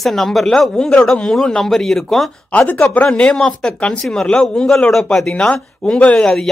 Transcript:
நம்பர்ல உங்களோட முழு நம்பர் இருக்கும். அதுக்கப்புறம் name of the கன்சியூமர்ல உங்களோட பாத்தீங்கன்னா உங்க